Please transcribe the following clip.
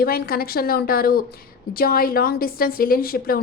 Divine కనెక్షన్లో ఉంటారు. Joy, long distance రిలేషన్షిప్లో.